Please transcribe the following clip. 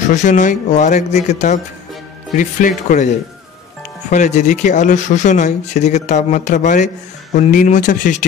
শোষণ হয় ও আরেক দিকে তাপ রিফ্লেক্ট করে যায়। ফলে যেদিকে আলো শোষণ হয় সেদিকে তাপমাত্রা বাড়ে ও নিম্নচাপ সৃষ্টি।